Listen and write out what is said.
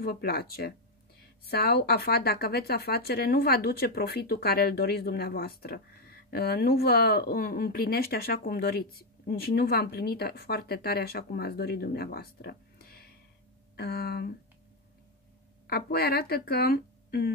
Vă place. Sau dacă aveți afacere, nu vă aduce profitul care îl doriți dumneavoastră. Nu vă împlinește așa cum doriți și nu v-a împlinit foarte tare așa cum ați dorit dumneavoastră. Apoi arată că